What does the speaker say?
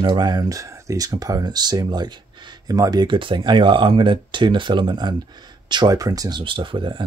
Around these components seem like it might be a good thing. Anyway, I'm going to tune the filament and try printing some stuff with it.